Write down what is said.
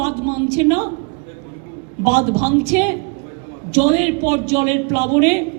বাঁধ ভাঙছে না, বাঁধ ভাঙছে, জলের পর জলের প্লাবনে।